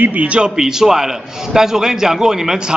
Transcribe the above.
比就比出来了。但是我跟你讲过，你们查。